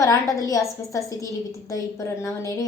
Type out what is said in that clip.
ವರಾಂಡದಲ್ಲಿ ಅಸ್ವಸ್ಥ ಸ್ಥಿತಿಯಲ್ಲಿ ಬಿದ್ದಿದ್ದ ಇಬ್ಬರನ್ನ.